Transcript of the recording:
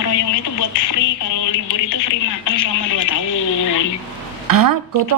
Royong itu buat free, kalau libur itu free makan selama 2 tahun. Ah, gotong.